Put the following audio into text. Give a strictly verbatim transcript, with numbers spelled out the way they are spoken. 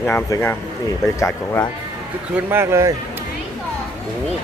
งามสวยงามนี่บรรยากาศของร้านคึกคืนมากเลย โอ้โห